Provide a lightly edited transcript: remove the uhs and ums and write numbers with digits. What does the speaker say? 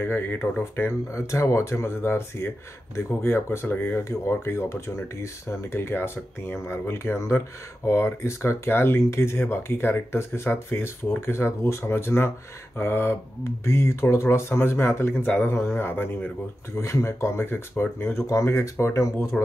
8 out of 10। अच्छा watch है, मज़ेदार सी है। देखोगे आपको ऐसा लगेगा कि और कई अपॉर्चुनिटीज़ निकल के आ सकती हैं मार्वल के अंदर, और इसका क्या लिंकेज है बाकी कैरेक्टर्स के साथ, फेज़ 4 के साथ, वो समझना भी थोड़ा थोड़ा समझ में आता है, लेकिन ज़्यादा समझ में आता नहीं मेरे को, क्योंकि मैं कॉमिक्स एक्सपर्ट नहीं हूँ। जो कॉमिक्स एक्सपर्ट हैं वो थोड़ा।